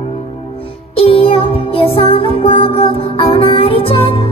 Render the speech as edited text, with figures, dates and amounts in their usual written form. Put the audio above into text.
Io sono un cuoco, ho una ricetta.